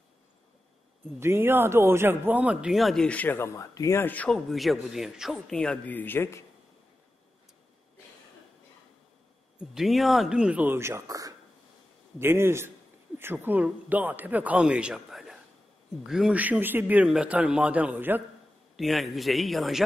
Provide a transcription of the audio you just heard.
Dünyada olacak bu ama dünya değişecek ama. Dünya çok büyüyecek bu dünya. Çok dünya büyüyecek. Dünya dümdüz olacak. Deniz, çukur, dağ, tepe kalmayacak böyle. Gümüşümsü bir metal maden olacak. Dünya yüzeyi yanacak.